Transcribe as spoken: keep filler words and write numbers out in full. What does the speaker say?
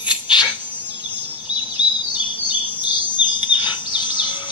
(no speech)